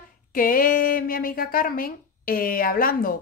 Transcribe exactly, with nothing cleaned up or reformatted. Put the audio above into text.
Que mi amiga Carmen, eh, hablando